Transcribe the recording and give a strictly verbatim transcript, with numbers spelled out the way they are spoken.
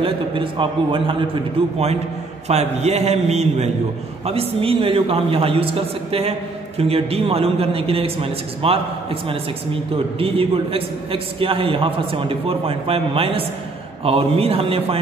तो फिर आपको one hundred twenty two point five ये है मीन वैल्यू। अब इस मीन वैल्यू का हम यहाँ यूज़ कर सकते हैं, क्योंकि डी मालूम करने के लिए x minus x bar x minus x mean, तो D equal x x क्या है यहाँ पर seventy four point five minus और मीन हमने फाइंड।